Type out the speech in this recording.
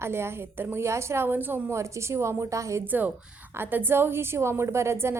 आले आहेत. तर मग या श्रावण सोमवारची शिवामूठ आहे जव. आता जव ही शिवामूठ बऱ्याच जणांना.